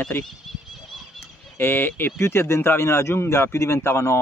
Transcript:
E più ti addentravi nella giungla, più diventavano